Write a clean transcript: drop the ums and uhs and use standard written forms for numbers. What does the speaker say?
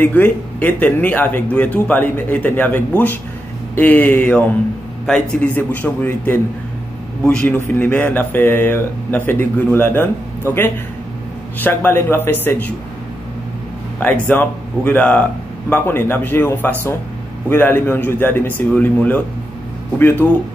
Degre, etenn li avèk dwèt ou, pa etenn li avèk bouch, e pa itilize bouch nou pou etenn bouji nou fin limen, n ap fè degre nou ladan, ok. Chak balèn yo ap fè 7 jou. Pa egzanp, ou gen dwa, m pa konnen, n ap jere yon fason, ou gen dwa limen youn jodi a, demen se ou limen yon lòt, oubyen tou.